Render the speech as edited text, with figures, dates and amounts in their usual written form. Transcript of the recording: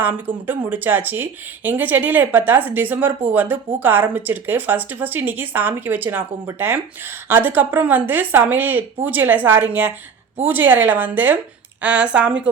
சாமி கும்பிட்டு முடிச்சாச்சு. எங்கள் செடியில் இப்போ தான் டிசம்பர் பூ வந்து பூக்க ஆரம்பிச்சிருக்கு. ஃபஸ்ட்டு இன்றைக்கி சாமிக்கு வச்சு நான் கும்பிட்டேன். அதுக்கப்புறம் வந்து சமையல் பூஜையில், சாரிங்க, பூஜை அறையில் வந்து சாமி.